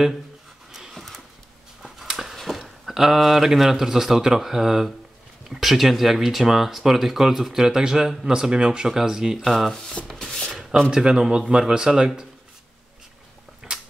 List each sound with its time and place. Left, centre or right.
0.7 s a sound: centre
1.8 s speech: centre
9.5 s speech: centre
10.0 s rub: centre
10.9 s speech: centre
13.7 s a sound: centre